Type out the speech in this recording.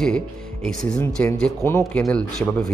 এই সিজন চেঞ্জে কোনো কেনেল সেভাবে।